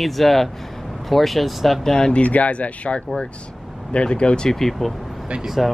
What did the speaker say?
Needs Porsche stuff done, these guys at SharkWerks, they're the go-to people. Thank you. So